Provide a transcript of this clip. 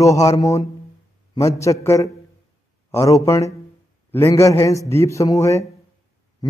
Hormone, मध्य चक्कर, आरोपण, Langerhans द्वीप समूह है।